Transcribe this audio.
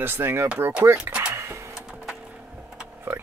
This thing up real quick. If I